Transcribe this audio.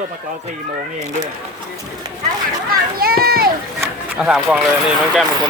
มาตอน4 โมงนี่เองด้วย เอาสามกล่องเลย เอาสามกล่องเลยนี่น้องแก้มเป็นคน